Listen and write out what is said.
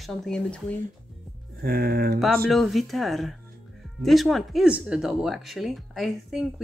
Something in between. And Pablo Vittar. This one is a double, actually. I think